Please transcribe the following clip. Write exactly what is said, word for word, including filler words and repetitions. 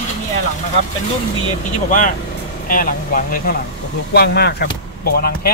จะมีแอร์หลังนะครับ เป็นรุ่น วี ไอ พี ที่บอกว่าแอร์หลังหลังเลยข้างหลังโอ้โหกว้างมากครับเบาะหนังแท้